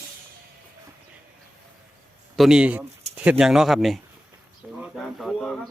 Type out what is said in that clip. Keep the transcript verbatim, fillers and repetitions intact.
ตัวนี้เฮ็ดหยังเนาะครับนี่ การต่อเติม